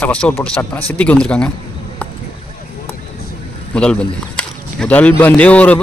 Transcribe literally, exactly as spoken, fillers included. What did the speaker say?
First over போட்டு start பண்ண சித்திக்கு வந்திருக்காங்க. முதல் பந்து முதல் பந்தே ஒரு.